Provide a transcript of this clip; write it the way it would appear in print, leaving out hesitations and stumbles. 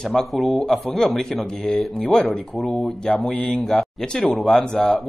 Makuru afungiwe muri kino gihe mw'ibohero rikuru rya Muyinga, yaciriwe urubanza.